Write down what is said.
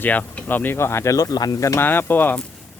เจียวรอบนี้ก็อาจจะลดหลั่นกันมานะครับเพราะว่า